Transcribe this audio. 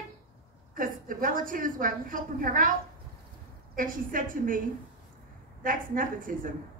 Because the relatives were helping her out. And she said to me, that's nepotism.